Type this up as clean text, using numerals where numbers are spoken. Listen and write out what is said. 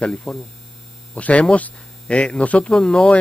California. O sea, nosotros no